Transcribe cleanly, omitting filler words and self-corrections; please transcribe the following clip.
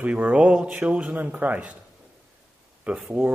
We were all chosen in Christ before.